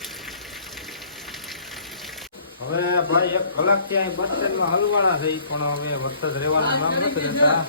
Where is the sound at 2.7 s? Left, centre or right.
Left.